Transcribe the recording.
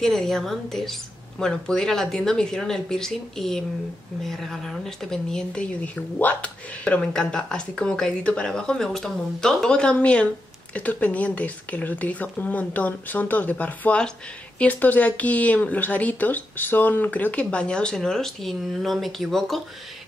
Tiene diamantes. Bueno, pude ir a la tienda, me hicieron el piercing y me regalaron este pendiente y yo dije, ¿what? Pero me encanta, así como caidito para abajo, me gusta un montón. Luego también estos pendientes, que los utilizo un montón, son todos de Parfois. Y estos de aquí, los aritos, son creo que bañados en oro, si no me equivoco.